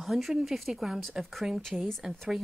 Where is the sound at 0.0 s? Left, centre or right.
Centre.